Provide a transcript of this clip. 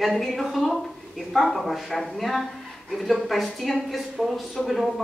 Я дверью хлоп, и папа ваш обмяк, и вдруг по стенке сполз сугробом.